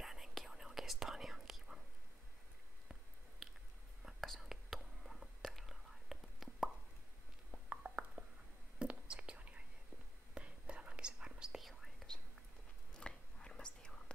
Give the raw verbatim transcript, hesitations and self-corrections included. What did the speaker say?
Alkuperäinenkin on oikeastaan ihan kiva. Vaikka se onkin tummunut tällä lailla. Sekin on ihan jees. Mä sanoinkin se varmasti jo aikaisemmin. Varmasti jo.